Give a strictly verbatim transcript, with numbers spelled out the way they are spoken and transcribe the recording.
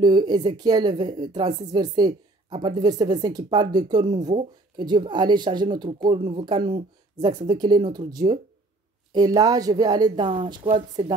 Le Ézéchiel trente-six, verset, à partir du verset vingt-cinq, qui parle de cœur nouveau, que Dieu allait changer notre corps nouveau quand nous acceptons qu'il est notre Dieu. Et là, je vais aller dans, je crois que c'est dans